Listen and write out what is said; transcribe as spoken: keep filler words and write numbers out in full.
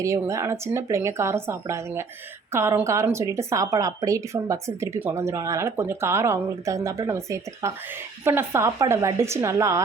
பெரியவங்க. ஆனால் சின்ன பிள்ளைங்க காரம் சாப்பிடாதுங்க. காரம் காரம்னு சொல்லிட்டு சாப்பாடு அப்படியே டிஃபன் பாக்ஸுக்கு திருப்பி கொண்டு வந்துடுவாங்க. அதனால் கொஞ்சம் காரம் அவங்களுக்கு தகுந்தாப்புல நம்ம சேர்த்துக்கலாம். இப்போ நான் சாப்பாடை வடித்து நல்லா.